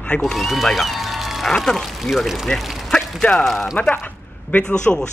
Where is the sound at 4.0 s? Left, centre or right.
Left.